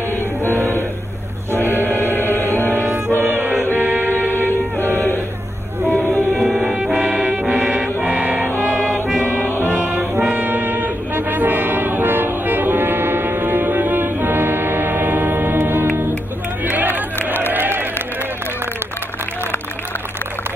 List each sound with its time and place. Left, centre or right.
0.4 s music: right
1.5 s music: left
2.7 s music: right
4.7 s music: left
6.3 s music: centre; by 8.5 s right
9.6 s music: right
16.6 s crowd: right
17.5 s a sound: right